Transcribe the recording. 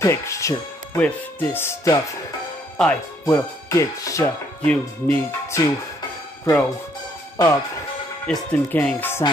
Picture with this stuff. I will get ya. You need to grow up. It's them gang signs.